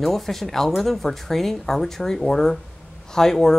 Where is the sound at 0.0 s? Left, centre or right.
Centre.